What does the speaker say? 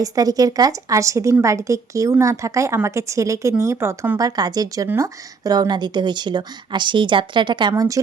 22 তারিখের কাজ। আর সেদিন বাড়িতে কেউ না থাকায় আমাকে ছেলেকে নিয়ে প্রথমবার কাজের জন্য রওনা দিতে হয়েছিল। আর সেই যাত্রাটা কেমন ছিল।